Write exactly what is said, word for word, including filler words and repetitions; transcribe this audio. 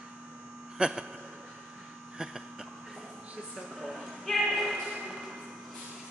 She's so cool. Here.